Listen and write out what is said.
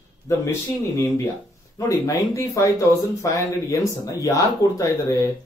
The machine in India. ನೋಡಿ, 95,500 ಯೆನ್ಸ್ ಅನ್ನ ಯಾರು ಕೊಡ್ತಾ ಇದ್ದಾರೆ?